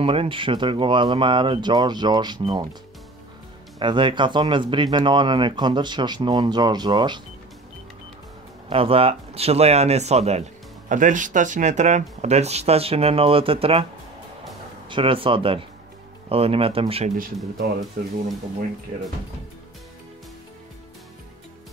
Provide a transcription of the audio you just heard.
Numrin që ju tregova edhe më herët 669. Edhe ka thonë me zbrit me në anën e kundërt që është 966. Edhe qëllojani sa del. A del 703? A del 793? Qyre sa del? Edhe një me të msheli që dritaret se zhurëm po bojnë kjerët.